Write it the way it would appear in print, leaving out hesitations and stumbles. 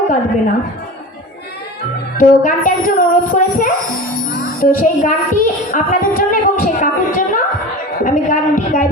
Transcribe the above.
কাঁদবে না। তো গানটি একজন অনুরোধ করেছে, তো সেই গানটি আপনাদের জন্য এবং সেই কাকুর জন্য আমি গানটি গাইব।